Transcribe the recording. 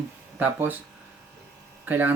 Tapos, kailangan